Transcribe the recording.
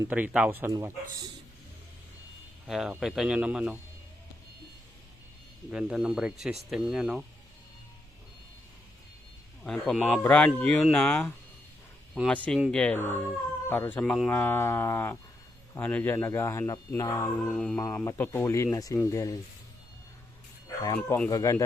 3,000 watts. Kaya kita nyo naman, no. Ganda ng brake system niya, no. Ayan po, mga brand new na mga single para sa mga ano dyan, naghahanap ng mga matutulin na single. Ayan po, ang gaganda.